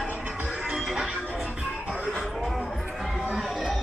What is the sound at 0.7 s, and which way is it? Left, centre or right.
Music, centre.